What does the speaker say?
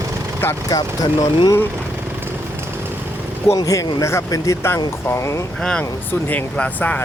ตัดกับถนน กวงเฮงนะครับ เป็นที่ตั้งของห้างซุนเฮงพลาซ่า